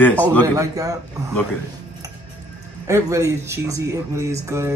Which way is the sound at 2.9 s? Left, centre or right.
Centre.